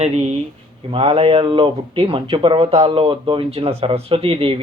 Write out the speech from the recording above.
హిమాలయాల్లో పుట్టి మంచు పర్వతాల్లో ఉద్భవించిన సరస్వతీదేవి.